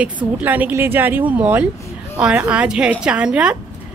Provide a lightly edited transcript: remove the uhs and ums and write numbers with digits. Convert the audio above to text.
एक सूट लाने के लिए जा रही हूँ मॉल, और आज है चांद रात।